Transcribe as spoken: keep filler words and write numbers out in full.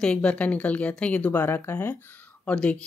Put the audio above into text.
तो एक बार का निकल गया था, ये दोबारा का है। और देखिए।